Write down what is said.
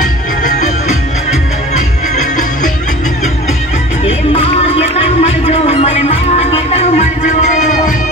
એ માગે.